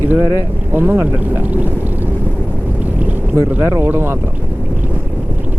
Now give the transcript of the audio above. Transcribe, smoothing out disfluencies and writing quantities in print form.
ഇതുവരെ ഒന്നും കണ്ടിട്ടില്ല, വെറുതെ റോഡ് മാത്രം.